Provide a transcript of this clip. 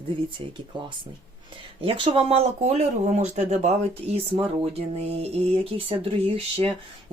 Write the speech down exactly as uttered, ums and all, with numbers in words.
Дивіться, який класний. Якщо вам мало кольору, ви можете додати і смородини, і якихось других ще.